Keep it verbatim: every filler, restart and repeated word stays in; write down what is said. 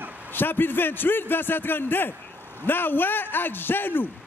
Chapitre vingt-huit, verset trente-deux. Na wè ak je nou.